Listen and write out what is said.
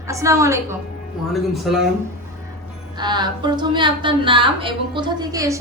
আসসালামু আলাইকুম। ওয়ালাইকুম সালাম। প্রথমে আপনার নাম এবং কোথা থেকে।